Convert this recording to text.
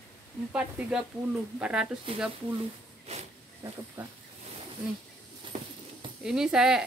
430, 430. Cakep, Kak. Nih. Ini saya